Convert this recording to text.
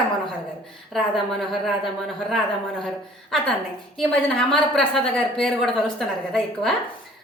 మనోహర్ గారు, రాధా మనోహర్, రాధా మనోహర్, రాధా మనోహర్ అతన్ని ఈ మధ్యన అమర ప్రసాద్ గారి పేరు కూడా తలుస్తున్నారు కదా ఎక్కువ.